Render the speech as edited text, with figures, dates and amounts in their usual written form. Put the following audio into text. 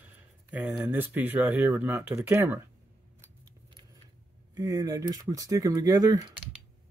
And then this piece right here would mount to the camera. And I just would stick them together.